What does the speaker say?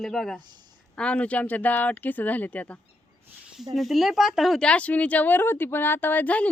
बघा, अनुचे आमच्या दाट केस झाले ते आता. नाही ते लय पातळ होती, अश्विनीच्या वर होती, पण आता वाय झाली.